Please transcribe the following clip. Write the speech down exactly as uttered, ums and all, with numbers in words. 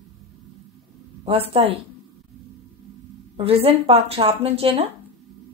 వస్తాయి. Regent park shop నుంచేనా?